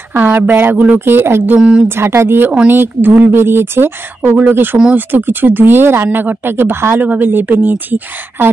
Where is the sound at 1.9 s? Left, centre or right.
Right.